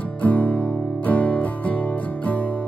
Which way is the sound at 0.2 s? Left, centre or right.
Left.